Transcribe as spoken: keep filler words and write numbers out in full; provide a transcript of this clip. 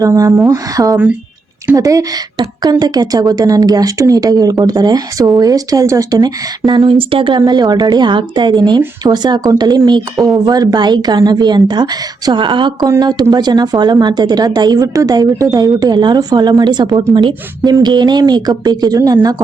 Ma'am. ಮತ್ತು ಟಕ್ ಅಂತ ಕ್ಯಾಚ್ ಆಗುತ್ತೆ ನನಗೆ, ಅಷ್ಟು ನೀಟಾಗಿ ಹೇಳ್ಕೊಡ್ತಾರೆ. So hair styles ಅಷ್ಟೇ, ನಾನು ಇನ್ಸ್ಟಾಗ್ರಾಮಲ್ಲಿ ಆಲ್ರೆಡಿ ಹಾಕ್ತಾ ಇದ್ದೀನಿ ಹೊಸ ಅಕೌಂಟಲ್ಲಿ, make over by Ganavi ಅಂತ. ಸೊ ಆ ಅಕೌಂಟ್ನ ತುಂಬ ಜನ ಫಾಲೋ ಮಾಡ್ತಾ ಇದ್ದೀರಾ. ದಯವಿಟ್ಟು, ದಯವಿಟ್ಟು, ದಯವಿಟ್ಟು ಎಲ್ಲರೂ ಫಾಲೋ ಮಾಡಿ, ಸಪೋರ್ಟ್ ಮಾಡಿ. ನಿಮ್ಗೆ ಏನೇ ಮೇಕಪ್ ಬೇಕಿದ್ರು ನನ್ನ.